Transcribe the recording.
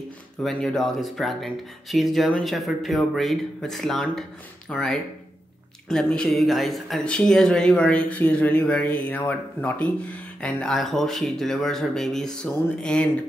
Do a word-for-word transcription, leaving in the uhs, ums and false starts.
When your dog is pregnant. She's German Shepherd pure breed with slant. All right, let me show you guys. And she is really very, she is really very, you know what, naughty, and I hope she delivers her babies soon. And